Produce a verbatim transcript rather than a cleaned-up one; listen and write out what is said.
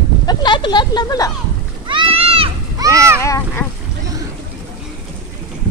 اطلع اطلع اطلع بلا.